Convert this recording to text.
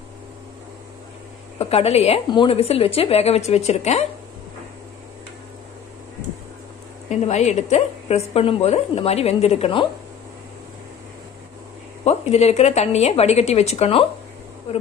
இப்போ கடலையை 3 விசில் வச்சு வேக வச்சு வச்சுருக்கேன். இந்த மாதிரி எடுத்து ப்ரெஸ் பண்ணும்போது இந்த மாதிரி வெந்திருக்கணும். இப்போ இதில் இருக்கிற தண்ணியை வடிகட்டி வச்சுக்கணும். ஒரு